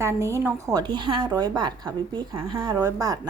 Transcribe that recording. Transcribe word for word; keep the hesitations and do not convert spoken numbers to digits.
การนี้น้องขอที่ห้าร้อยบาทค่ะพี่ๆค่ะห้าร้อยบาทนะ